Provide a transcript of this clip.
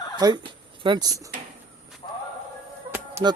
Hi friends.